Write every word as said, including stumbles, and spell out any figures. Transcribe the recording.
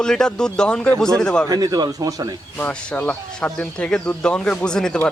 Litre দুধ দহন করে বুঝে নিতে পারবে। হ্যাঁ, নিতে পারবে, সমস্যা নেই। মাশাআল্লাহ, সাত দিন থেকে দুধ দহন করে বুঝে নিতে পারবে।